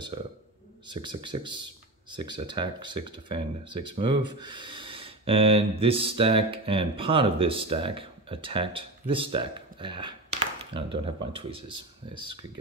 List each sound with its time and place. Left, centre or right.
0.8 s speech: centre
11.3 s speech: right